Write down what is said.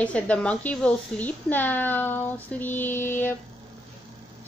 I said the monkey will sleep now. Sleep.